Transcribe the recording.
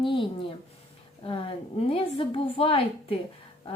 Не забувайте.